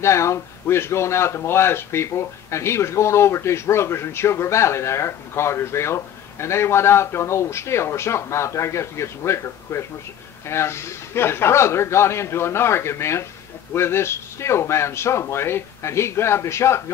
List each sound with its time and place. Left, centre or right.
0.0 s speech: left